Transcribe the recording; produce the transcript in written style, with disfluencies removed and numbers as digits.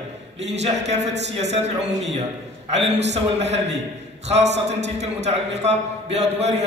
لإنجاح كافة السياسات العمومية على المستوى المحلي، خاصة تلك المتعلقة بأدوارها.